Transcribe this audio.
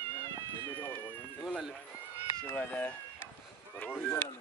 Supa taa.